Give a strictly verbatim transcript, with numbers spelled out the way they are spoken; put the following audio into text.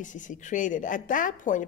C C created. At that point,